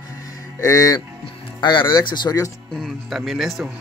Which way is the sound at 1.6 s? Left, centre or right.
Left.